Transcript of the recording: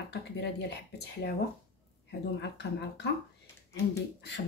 معلقه كبيرة ديال حبه حلاوة، هادو معلقه معلقه. عندي.